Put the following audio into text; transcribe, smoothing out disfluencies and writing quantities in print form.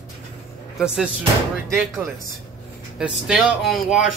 Because this is ridiculous. It's still on wash.